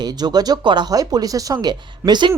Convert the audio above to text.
যোগাযোগ করা হয় পুলিশের সঙ্গে। মিসিং।